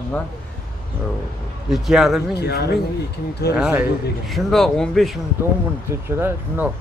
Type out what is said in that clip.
2500, 3000. 2400 rubl degan. Shundoq 15 minut, 10 minut ichida shundoq.